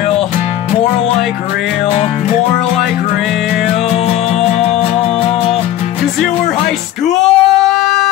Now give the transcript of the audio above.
More like real, more like real. 'Cause you were high school.